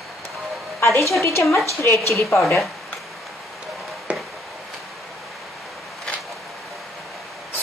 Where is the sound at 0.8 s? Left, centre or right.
Left.